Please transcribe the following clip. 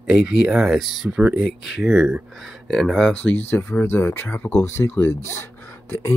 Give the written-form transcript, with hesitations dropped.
API Super It Cure. And I also used it for the tropical cichlids, the